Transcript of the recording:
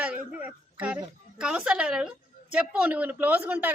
Councillor చెప్పు, నువ్వు క్లోజ్గా ఉంటావు.